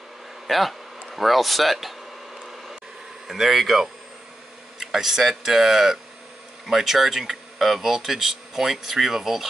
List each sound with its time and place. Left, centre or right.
0.5 s speech: centre
2.4 s mechanisms: centre
3.3 s speech: centre